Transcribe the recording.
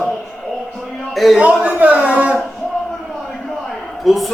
Eyvah. Hadi be. Pozisyon.